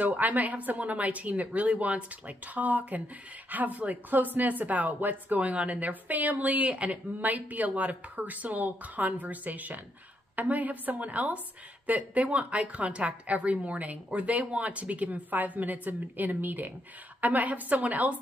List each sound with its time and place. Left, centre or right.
0.2 s a woman's voice: right